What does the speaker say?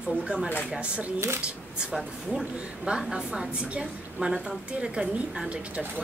Vahoaka malagasy rehetra tsy vaky volo mba ahafahantsika manatanteraka ny andraikitra.